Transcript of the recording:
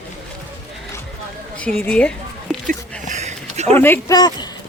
সিঁড়ি দিয়ে অনেকটা।